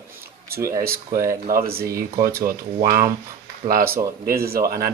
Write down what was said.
2x squared, that is equal to what? 1 plus what? This is another.